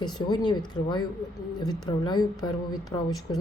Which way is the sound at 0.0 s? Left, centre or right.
Centre.